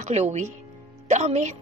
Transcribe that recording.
Chloe? Damn it!